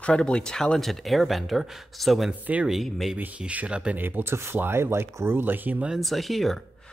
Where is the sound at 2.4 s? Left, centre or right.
Right.